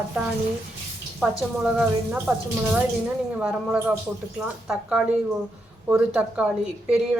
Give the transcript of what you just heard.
பட்டாணி, பச்சை மிளகா வேணும்னா பச்சை மிளகா, இல்லைன்னா நீங்கள் வர மிளகா போட்டுக்கலாம். தக்காளி ஒரு தக்காளி, பெரிய.